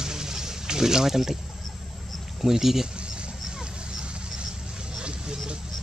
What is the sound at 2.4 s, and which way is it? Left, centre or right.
Speech, centre.